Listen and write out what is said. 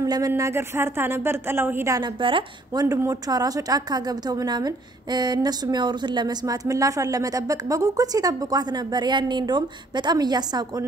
ለመናገር ፈርታ ነበር፣ ጥላው ሂዳ ነበረ። ወንድሞቿ ራሱ ጫካ ገብተው ምናምን እነሱ የሚያወሩትን ለመስማት ምላሿን ለመጠበቅ በጉጉት ሲጠብቋት ነበር። ያኔ እንደውም በጣም እያሳቁ።